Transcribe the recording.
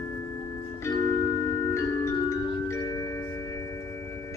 (no speech)